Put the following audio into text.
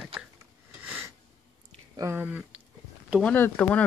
The one I